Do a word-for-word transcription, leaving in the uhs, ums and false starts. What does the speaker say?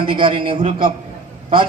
గారి నెహ్రూ కప్.